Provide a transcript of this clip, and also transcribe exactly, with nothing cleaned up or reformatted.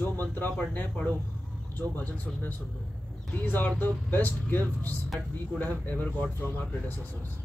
जो मंत्रा पढ़ने हैं पढ़ो, जो भजन सुनने सुन लो। These are the best gifts that we could have ever got from our predecessors.